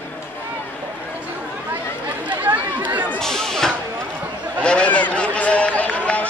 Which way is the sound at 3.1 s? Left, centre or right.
Centre.